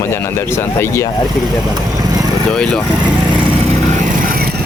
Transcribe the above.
મજાના દર્શન થઈ ગયા, તો જોઈ લો.